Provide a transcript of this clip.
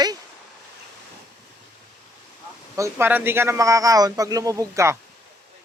Pag parang di ka na makakahon pag lumubog ka.